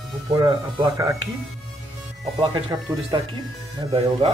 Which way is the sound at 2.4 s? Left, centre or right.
Centre.